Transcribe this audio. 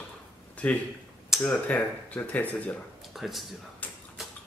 对，这太刺激了。太刺激了。